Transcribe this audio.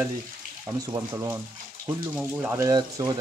قميص وبنطلون، كله موجود، عبايات سوداء.